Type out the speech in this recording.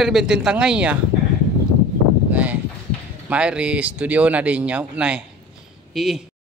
Ri Benteng Tangngaya. Mae ri studiona Deng Nyau nai.